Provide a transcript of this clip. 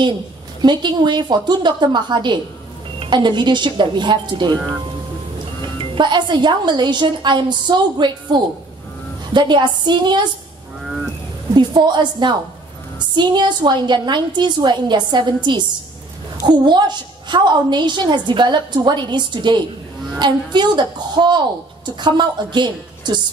In, making way for Tun Dr. Mahathir and the leadership that we have today. But as a young Malaysian, I am so grateful that there are seniors before us now, seniors who are in their 90s, who are in their 70s, who watch how our nation has developed to what it is today and feel the call to come out again to